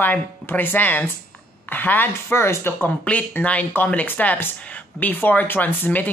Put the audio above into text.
Precincts had first to complete 9 COMELEC steps before transmitting.